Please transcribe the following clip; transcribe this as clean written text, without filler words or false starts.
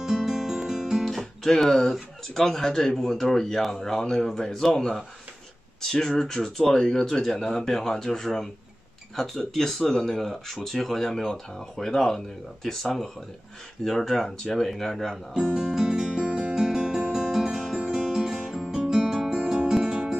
这个刚才这一部分都是一样的，然后那个尾奏呢，其实只做了一个最简单的变化，就是它最第四个那个属七和弦没有弹，回到了那个第三个和弦，也就是这样，结尾应该是这样的啊。